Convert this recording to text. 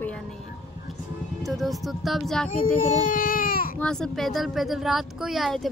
रुपया नहीं है। तो दोस्तों तब जाके देख रहे हैं, वहाँ से पैदल पैदल रात को ही आए थे।